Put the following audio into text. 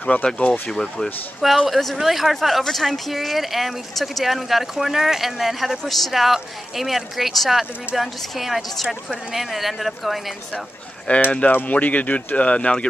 About that goal, if you would, please. Well, it was a really hard-fought overtime period, and we took it down, we got a corner, and then Heather pushed it out. Amy had a great shot. The rebound just came. I just tried to put it in, and it ended up going in. So. And what are you going to do now to get